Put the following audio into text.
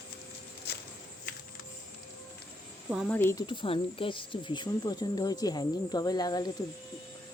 তো আমার এই দুটো ফার্ন গাছ তো ভীষণ পছন্দ হয়েছে। হ্যাঙ্গিং টবে লাগালে তো।